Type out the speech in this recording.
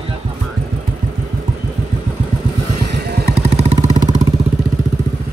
(no speech)